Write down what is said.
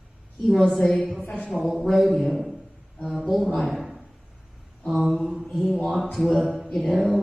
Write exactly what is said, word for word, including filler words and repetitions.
He was a professional rodeo uh, bull rider. Um, he walked with, you know,